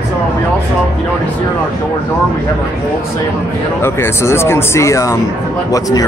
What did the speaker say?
So we also, if you notice here in our door, we have our ColdSaver panel. Okay, so this can see what's in your